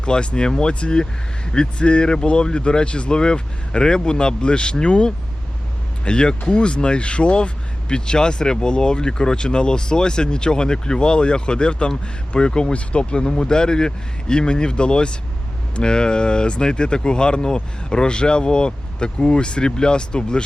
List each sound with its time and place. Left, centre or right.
0.0 s speech: left